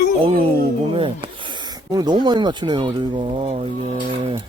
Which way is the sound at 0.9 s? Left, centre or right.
Right.